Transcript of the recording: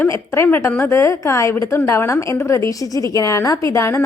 എത്രയും പെട്ടെന്ന് ഇത് കായപിടുത്തം ഉണ്ടാവണം എന്ന് പ്രതീക്ഷിച്ചിരിക്കുന്നതാണ്. അപ്പോൾ ഇതാണ്.